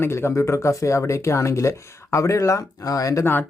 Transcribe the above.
Computer cafe അവിടെയൊക്കെ ആണെങ്കിൽ അവിടെയുള്ള എന്റെ നാട്ടിൽ.